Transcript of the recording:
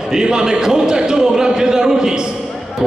I mamy kontaktową bramkę dla Rookies.